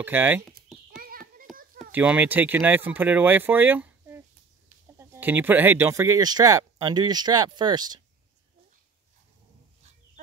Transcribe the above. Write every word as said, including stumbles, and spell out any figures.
Okay. Do you want me to take your knife and put it away for you? Can you put it, hey, don't forget your strap. Undo your strap first.